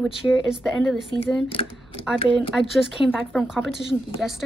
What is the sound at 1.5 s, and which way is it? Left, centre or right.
Speech, centre.